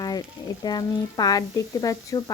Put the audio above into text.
আর এটা আমি পাট দেখতে পাচ্ছ।